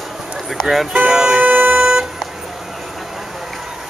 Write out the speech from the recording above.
The grand finale.